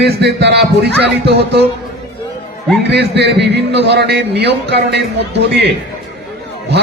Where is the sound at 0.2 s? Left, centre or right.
Right.